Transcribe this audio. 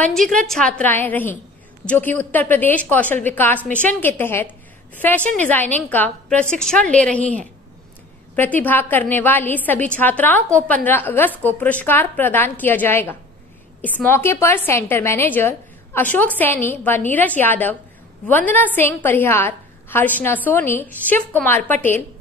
पंजीकृत छात्राएं रहीं, जो कि उत्तर प्रदेश कौशल विकास मिशन के तहत फैशन डिजाइनिंग का प्रशिक्षण ले रही हैं। प्रतिभाग करने वाली सभी छात्राओं को 15 अगस्त को पुरस्कार प्रदान किया जाएगा। इस मौके पर सेंटर मैनेजर अशोक सैनी व नीरज यादव, वंदना सिंह परिहार, हर्षना सोनी, शिव कुमार पटेल।